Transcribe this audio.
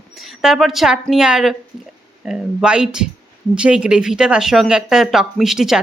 তারপর চাটনি আর হোয়াইট যে গ্রেভিটা, তার সঙ্গে একটা টক মিষ্টি চাটনি।